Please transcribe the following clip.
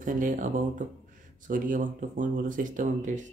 है about phone बोलो system updates.